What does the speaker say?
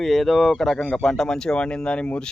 ఏదో ఒక రకంగా పంట మంచిగా పండిందని మురిసి.